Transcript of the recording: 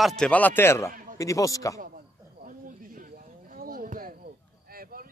Parte, palla a terra, quindi Posca.